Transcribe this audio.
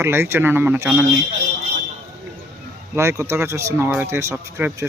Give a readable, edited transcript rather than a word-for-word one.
Like చేయండి మన ఛానల్ని. అలాగే కొత్తగా చూస్తున్న వారైతే సబ్స్క్రైబ్.